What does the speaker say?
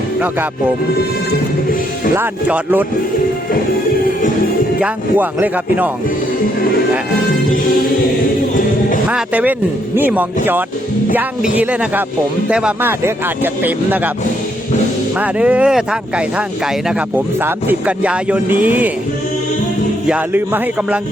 เนาะครับผม ลานจอดรถ อย่างกว้างเลยครับพี่น้อง มาแต่เว็นมีหม่องจอดอย่างดีเลยนะครับผม แต่ว่ามาเดิกอาจจะเต็มนะครับ มาเด้อ ทางไกลทางไกลนะครับผม 30 กันยายนนี้ อย่าลืมมาให้กำลัง